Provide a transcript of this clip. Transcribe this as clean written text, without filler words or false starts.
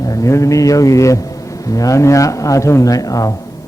မျိုးသမီးယောဂီတွေများများအားထုတ်နိုင်အောင်။